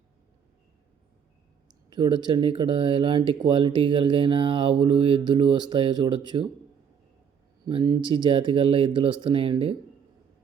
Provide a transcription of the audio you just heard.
చూడొచ్చండి, ఇక్కడ ఎలాంటి క్వాలిటీ కలిగిన ఆవులు ఎద్దులు వస్తాయో చూడొచ్చు. మంచి జాతి గల ఎద్దులు వస్తున్నాయండి.